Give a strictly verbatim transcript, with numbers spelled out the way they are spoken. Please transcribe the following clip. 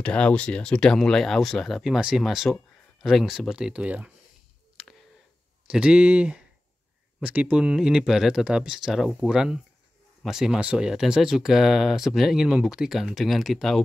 Sudah aus ya, sudah mulai aus lah, tapi masih masuk ring seperti itu ya. Jadi meskipun ini baret, tetapi secara ukuran masih masuk ya. Dan saya juga sebenarnya ingin membuktikan dengan kita.